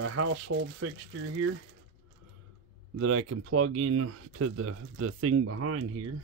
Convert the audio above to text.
A household fixture here that I can plug in to the thing behind here.